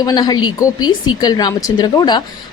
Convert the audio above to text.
Devanahalli Gopi, Sikal Ramachandra Gowda,